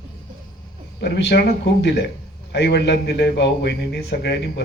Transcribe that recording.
परमेश्वरानं खूप दिलंय, आई वडिलांनी दिलंय, भाऊ बहिणींनी, सगळ्यांनी.